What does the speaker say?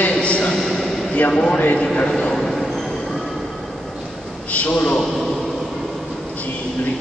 Di amore e di perdono. Solo chi